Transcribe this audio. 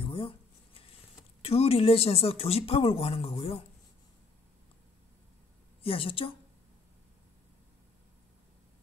고요. 두 relation에서 교집합을 구하는 거고요. 이해하셨죠?